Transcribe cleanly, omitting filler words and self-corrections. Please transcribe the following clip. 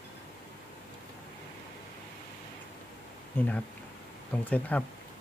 นี่นะครับ ตรง Setup